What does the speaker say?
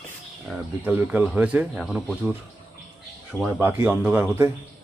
বিকাল বিকাল হয়েছে, এখনও প্রচুর সময় বাকি অন্ধকার হতে।